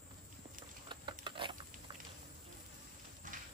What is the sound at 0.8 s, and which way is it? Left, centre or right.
Patter, centre.